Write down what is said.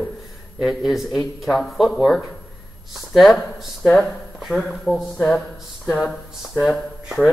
It is 8 count footwork. Step, step, triple step, step, step,